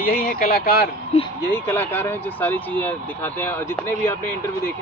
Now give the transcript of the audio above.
यही है कलाकार, यही कलाकार हैं जो सारी चीज़ें दिखाते हैं। और जितने भी आपने इंटरव्यू देखे।